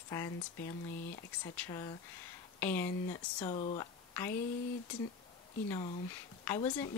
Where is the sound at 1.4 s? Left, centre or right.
Centre.